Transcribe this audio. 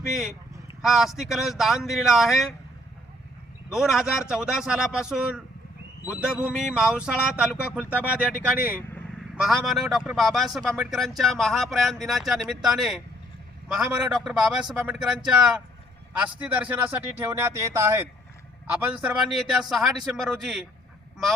हा अस्थिकलश दान दिलेला आहे. 2014 सालापासून बुद्धभूमी मावसाळा, तालुका खुलताबाद या ठिकाणी महामानव डॉक्टर बाबासाहेब आंबेडकरांच्या महाप्रयाण दिनाच्या निमित्ताने महामानव डॉक्टर बाबासाहेब आंबेडकरांच्या अस्थि दर्शनासाठी ठेवण्यात येत आहेत. आपण सर्वांनी येत्या 6 डिसेंबर रोजी.